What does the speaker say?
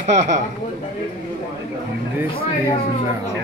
This is now.